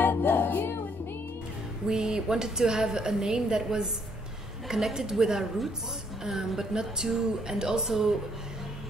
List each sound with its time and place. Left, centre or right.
0.1 s music: left
1.9 s a woman's voice: centre